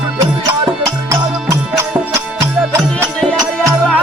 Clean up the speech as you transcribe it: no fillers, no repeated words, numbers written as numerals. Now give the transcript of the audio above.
பெரிது யாரு என்று யாரும்.